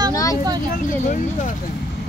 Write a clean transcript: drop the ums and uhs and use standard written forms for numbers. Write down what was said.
ना।